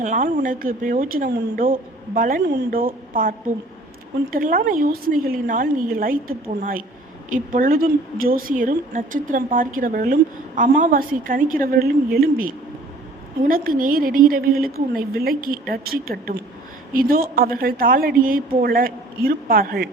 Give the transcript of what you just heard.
உனக்கு பிரயோஜனம் உண்டோ? பலன் உண்டோ? பார்ப்போம். உன் திரளான யோசனைகளினால் நீ இளைத்து போனாய். இப்பொழுதும் ஜோசியரும் நட்சத்திரம் பார்க்கிறவர்களும் அமாவாசை கணிக்கிறவர்களும் எழும்பி உனக்கு நேரிடுகிறவைகளுக்கு உன்னை விலக்கி ரட்சிக்கட்டும். இதோ அவர்கள் தாளடியைப் போல இருப்பார்கள்.